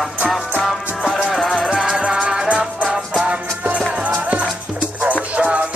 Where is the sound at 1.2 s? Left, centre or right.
Centre.